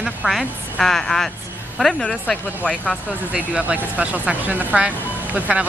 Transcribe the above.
In the front at what I've noticed like with Hawaii Costco's is they do have like a special section in the front with kind of